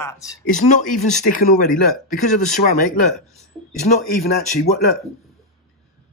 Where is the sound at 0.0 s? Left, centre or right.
Centre.